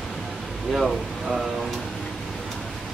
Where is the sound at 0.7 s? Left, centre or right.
Centre.